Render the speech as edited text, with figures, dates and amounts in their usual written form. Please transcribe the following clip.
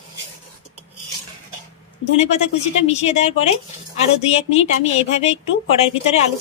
ধনেপাতা কুচিটা মিশিয়ে দেওয়ার পরে আরও 2-1 মিনিট আমি এইভাবে একটু কড়াইয়ের ভিতরে আলু।